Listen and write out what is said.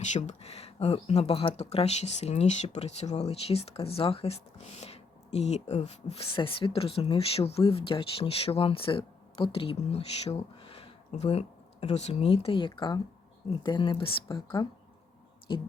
Щоб набагато краще, сильніше працювали чистка, захист. І Всесвіт розумів, що ви вдячні, що вам це потрібно, що ви розумієте, яка йде небезпека. І